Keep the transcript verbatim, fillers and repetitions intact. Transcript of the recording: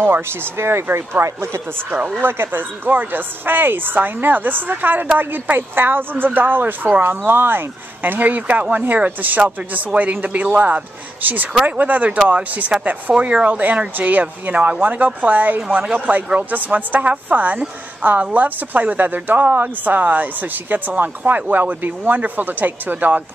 More. She's very, very bright. Look at this girl. Look at this gorgeous face. I know. This is the kind of dog you'd pay thousands of dollars for online. And here you've got one here at the shelter just waiting to be loved. She's great with other dogs. She's got that four-year-old energy of, you know, I want to go play, I want to go play. Girl just wants to have fun. Uh, loves to play with other dogs, uh, so she gets along quite well. Would be wonderful to take to a dog